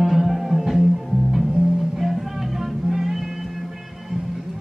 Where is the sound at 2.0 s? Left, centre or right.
Centre.